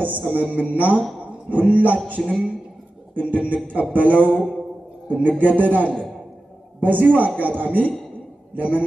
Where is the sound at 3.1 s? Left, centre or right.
Right.